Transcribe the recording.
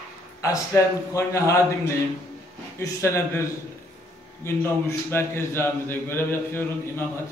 Aslen Konya Hadimliyim. 3 senedir Gündoğmuş Merkez Camii'de görev yapıyorum. İmam Hatip.